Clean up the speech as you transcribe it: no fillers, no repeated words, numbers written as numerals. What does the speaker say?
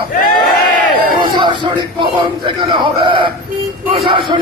প্রশাসনিক ভবন যেখানে হবে, প্রশাসনিক।